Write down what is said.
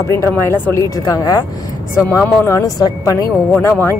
அப்படின்ற மாதிரிலாம் சொல்லிட்டு இருக்காங்க. ஸோ மாமாவும் நானும் செலக்ட் பண்ணி ஒவ்வொன்றா வாங்கி.